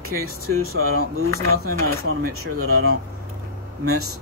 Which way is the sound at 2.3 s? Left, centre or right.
Right.